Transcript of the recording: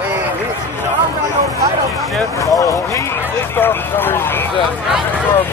Shit. Oh, this car for some reason said.